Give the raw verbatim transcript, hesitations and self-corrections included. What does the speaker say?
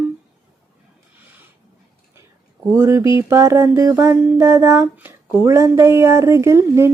குருவி பறந்து வந்ததாம், குழந்தை அருகில்.